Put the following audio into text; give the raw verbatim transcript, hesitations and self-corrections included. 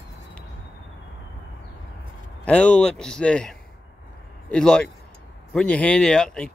And that little lip just there is like putting your hand out and